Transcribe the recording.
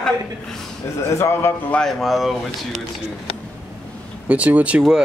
It's all about the light, Milo. With you, with you. With you, with you what?